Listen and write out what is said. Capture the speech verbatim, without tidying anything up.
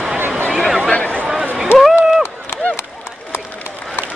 Woo!